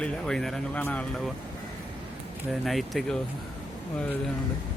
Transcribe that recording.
ഇല്ല, വൈകുന്നേരങ്ങളിലാണ് ആളുണ്ടാവുക. നൈറ്റൊക്കെ ഇതുണ്ട്.